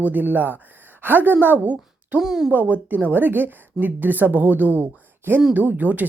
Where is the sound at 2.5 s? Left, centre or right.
Right.